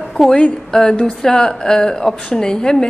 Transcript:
कोई दूसरा ऑप्शन नहीं है।